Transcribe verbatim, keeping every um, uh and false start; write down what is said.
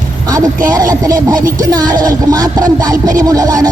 അത് കേരളത്തിലെ ഭരിക്കുന്ന ആളുകൾക്ക് മാത്രം താല്പര്യമുള്ളതാണ്.